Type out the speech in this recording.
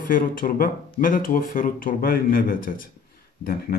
التربة؟ ماذا توفر التربة للنباتات؟ إذا حنا.